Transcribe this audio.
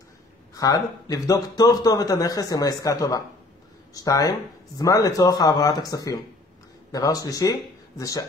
1. לבדוק טוב טוב את הנכס אם העסקה טובה. 2. זמן לצורך העברת הכספים. דבר שלישי, זה.